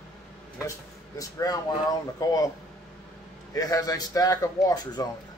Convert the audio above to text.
This ground wire on the coil, it has a stack of washers on it.